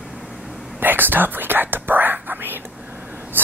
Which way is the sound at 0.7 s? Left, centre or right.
Right.